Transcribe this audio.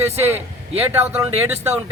చేసి ఏటవతల ఉండి ఏడుస్తూ ఉంటే.